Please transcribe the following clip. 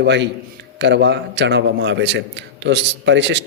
કાર્યવાહી કરવા જણાવવામાં આવે છે. તો પરિશિષ્ટ.